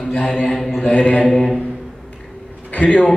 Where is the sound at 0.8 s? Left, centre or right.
Left.